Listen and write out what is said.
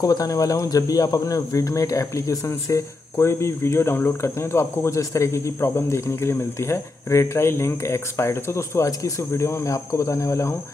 आपको बताने वाला हूं, जब भी आप अपने विडमेट एप्लीकेशन से कोई भी वीडियो डाउनलोड करते हैं तो आपको कुछ इस तरीके की प्रॉब्लम देखने के लिए मिलती है, retry link expired. तो दोस्तों आज की इस वीडियो में मैं आपको बताने वाला हूं।